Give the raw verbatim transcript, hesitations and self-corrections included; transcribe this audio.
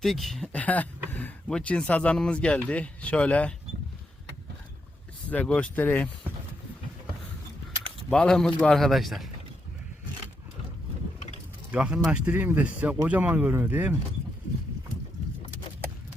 Dik. Bu Çin sazanımız geldi. Şöyle size göstereyim. Balığımız bu arkadaşlar. Yakınlaştırayım da size, kocaman görünüyor değil mi?